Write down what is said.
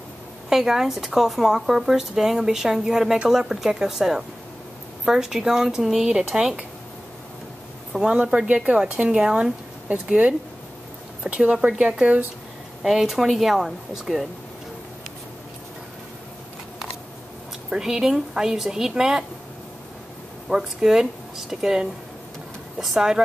Hey guys, it's Cole from Aquaherpers. Today I'm going to be showing you how to make a leopard gecko setup. First, you're going to need a tank. For one leopard gecko, a 10-gallon is good. For two leopard geckos, a 20-gallon is good. For heating, I use a heat mat. Works good. Stick it in the side right.